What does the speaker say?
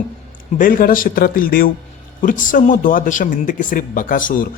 बैलगाडा क्षेत्रातील देव वृत्सम द्वादशम हिंदकेसरी बकासूर.